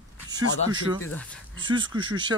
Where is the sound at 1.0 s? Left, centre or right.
Centre.